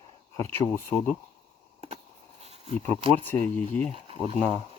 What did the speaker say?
Харчову соду. І пропорція її 1.